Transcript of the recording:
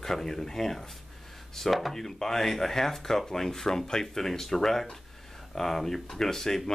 Cutting it in half. So you can buy a half coupling from Pipefittings Direct. You're going to save money.